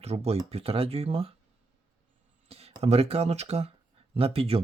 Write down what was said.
Трубою 1,5 дюйма. Американочка на підйом.